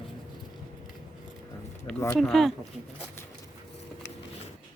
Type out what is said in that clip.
ครับเรียบร้อย ขอบคุณค่ะ ครับขอบคุณครับ